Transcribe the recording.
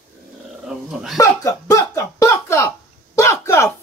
Back off, back off, back off, back off.